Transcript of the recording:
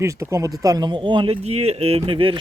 Більш такому детальному огляді ми вирішили.